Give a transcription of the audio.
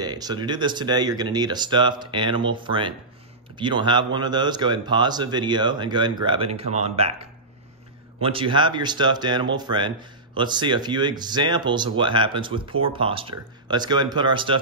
So to do this today, you're going to need a stuffed animal friend. If you don't have one of those, go ahead and pause the video and go ahead and grab it and come on back. Once you have your stuffed animal friend, let's see a few examples of what happens with poor posture. Let's go ahead and put our stuffed